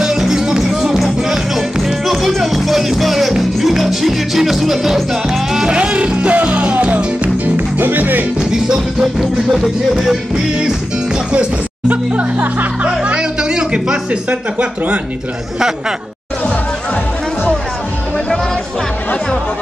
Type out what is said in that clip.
Visto che è il suo compleanno, non vogliamo fargli fare una ciliegina sulla torta. Certo! Va bene, di solito è il pubblico che chiede il bis, ma questa È un taurino che fa 64 anni, tra l'altro. Ancora, vuoi provare a fare?